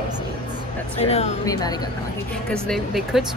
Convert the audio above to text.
Seats. That's true. I know. Me and Maddie got kind of lucky because they could.